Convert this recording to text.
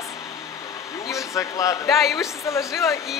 И уши закладывала. Да, и уши заложила, и